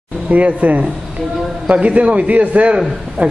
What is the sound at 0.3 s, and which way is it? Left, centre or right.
Speech, right.